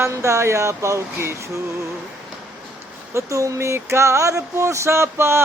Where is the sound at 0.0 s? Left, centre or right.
Right.